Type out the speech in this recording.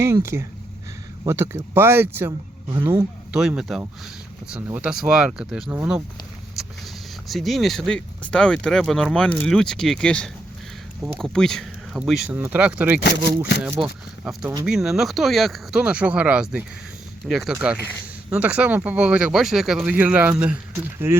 Отаке пальцем гну той метал. Пацани, ота сварка теж, ну воно сидіння сюди ставить треба нормальне людське якесь, або купити обычно на трактор, яке беушне, або автомобільне. Ну хто як, хто на що гараздий, як то кажуть. Ну так само по багатьох, бачите, яка тут гірлянда.